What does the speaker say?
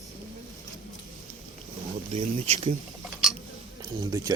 Годиннички. Дитячі.